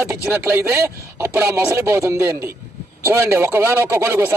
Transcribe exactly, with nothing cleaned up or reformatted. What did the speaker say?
ఇచ్చినట్లయితే అప్పుడు ఆ మొసలి పోతుంది అండి. చూడండి, ఒకగానొక్క కొడుకు.